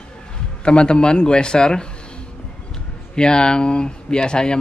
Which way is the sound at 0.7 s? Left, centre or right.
Left.